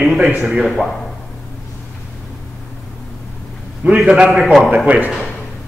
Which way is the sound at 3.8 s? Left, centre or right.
Right.